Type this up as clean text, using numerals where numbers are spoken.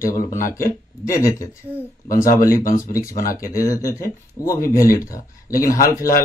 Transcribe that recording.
Table बना के दे देते थे, वंशावली वंश वृक्ष बना के दे देते थे, वो भी वैलिड था। लेकिन हाल फिलहाल।